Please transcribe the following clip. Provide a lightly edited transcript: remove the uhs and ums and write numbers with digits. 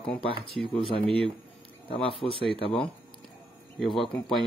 Compartilhe com os amigos. Dá uma força aí, tá bom? Eu vou acompanhar.